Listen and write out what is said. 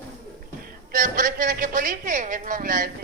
Це працівники поліції відмовляються?